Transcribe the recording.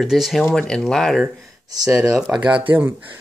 This helmet and lighter set up. I got them.